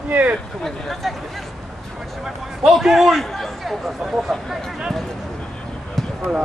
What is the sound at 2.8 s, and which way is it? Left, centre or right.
Speech, centre.